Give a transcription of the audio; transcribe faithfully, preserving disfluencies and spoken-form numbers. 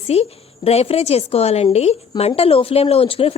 Dry fry చేసుకోవాలండి. మంట లో ఫ్లేమ్లో ఉంచుకుని.